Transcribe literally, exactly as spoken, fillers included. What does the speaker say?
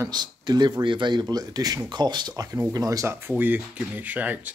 Delivery available at additional cost. I can organise that for you. Give me a shout.